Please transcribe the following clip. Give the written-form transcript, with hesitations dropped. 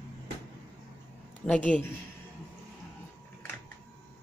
Lagi.